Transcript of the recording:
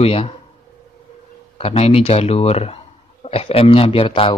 Ya, karena ini jalur FM-nya biar tahu.